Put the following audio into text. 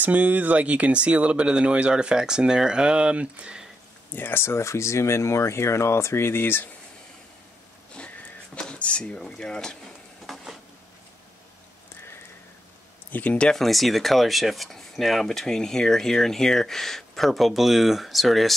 Smooth, like you can see a little bit of the noise artifacts in there. Yeah, so if we zoom in more here on all three of these, let's see what we got. You can definitely see the color shift now between here, here, and here. Purple, blue, sort of.